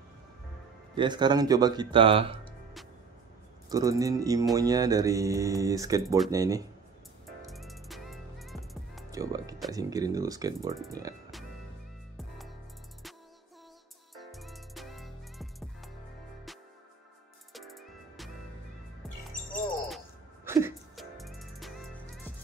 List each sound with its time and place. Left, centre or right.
0.9 s mantra: centre
3.6 s mantra: centre
7.4 s music: centre
14.1 s music: centre
17.6 s music: centre
20.4 s music: centre